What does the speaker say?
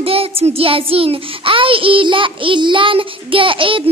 D tmedyazin ay illan g id.